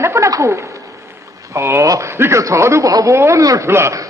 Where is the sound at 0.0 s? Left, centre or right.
Right.